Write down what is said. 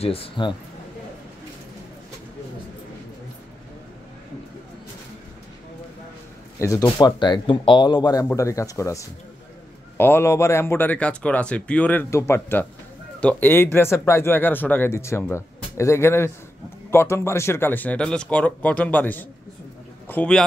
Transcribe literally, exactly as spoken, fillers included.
হ্যাঁ, এই যে দোপাট্টা একদম all over embroidery কাজ করা আছে, all over embroidery কাজ করা আছে, পিওরের দোপাট্টা। তো এই ড্রেসের প্রাইসও এগারোশো টাকায় দিচ্ছি আমরা। এই যে এখানে কটন বারিশের কালেকশন, এটা হলো কটন বারিশ, খুবই।